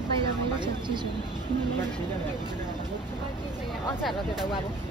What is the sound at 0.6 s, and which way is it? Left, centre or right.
Speech, centre.